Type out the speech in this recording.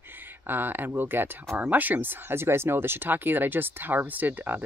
And we'll get our mushrooms. As you guys know, the shiitake that I just harvested,